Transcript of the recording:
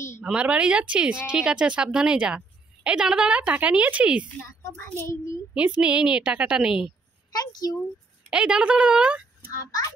মামার বাড়ি যাচ্ছিস? ঠিক আছে, সাবধানে যা। এই দাঁড়া দাঁড়া, টাকা নিয়েছিস? না তো নেইনি। নিস নি, এই নিয়ে টাকাটা নেই। Thank you. এই দাঁড়া দাঁড়া দাঁড়া। আবার।